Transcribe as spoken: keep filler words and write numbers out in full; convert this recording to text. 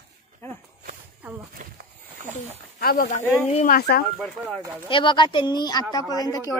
थांबा. हा बघा लेंगवी मासा. हे बघा, त्यांनी आतापर्यंत केवढा.